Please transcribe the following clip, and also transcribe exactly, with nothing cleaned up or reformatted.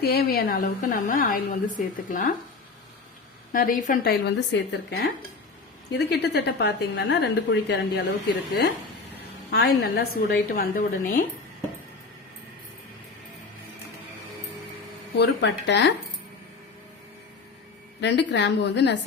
தேவையான அளவுக்கு நம்ம ஆயில் வந்து சேர்த்துக்கலாம். நான் ரீஃபண்ட் ஆயில் வந்து சேர்த்துருக்கேன். இது கிட்டத்தட்ட பார்த்தீங்கன்னா ரெண்டு குழிக்கரண்டி அளவுக்கு இருக்கு. ஆயில் நல்லா சூடாயிட்டு வந்த உடனே ஒரு பட்டை, ரெண்டு கிராம்பு வந்து நான்.